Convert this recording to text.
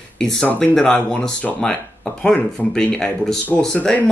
Is something that I want to stop my opponent from being able to score. So they